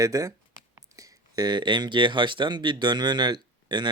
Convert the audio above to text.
MGH'den bir dönme.